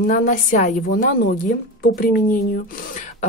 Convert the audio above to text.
Нанося его на ноги по применению,